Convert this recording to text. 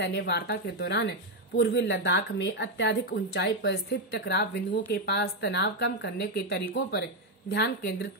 सैन्य वार्ता के दौरान पूर्वी लद्दाख में अत्यधिक ऊंचाई पर स्थित टकराव बिंदुओं के पास तनाव कम करने के तरीकों पर ध्यान केंद्रित।